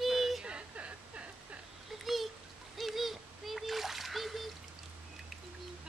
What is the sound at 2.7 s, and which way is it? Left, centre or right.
Splash, centre.